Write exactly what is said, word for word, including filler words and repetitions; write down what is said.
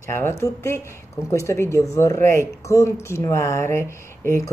Ciao a tutti, con questo video vorrei continuare eh,